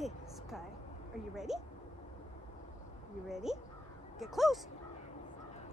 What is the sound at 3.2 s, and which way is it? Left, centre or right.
Speech, centre.